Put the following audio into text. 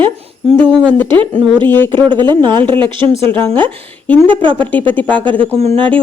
இதுவும் வந்துட்டு ஒரு ஏக்கரோட விலை 4.5 லட்சம் சொல்கிறாங்க. இந்த ப்ராப்பர்ட்டி பற்றி பார்க்குறதுக்கு முன்னாடி.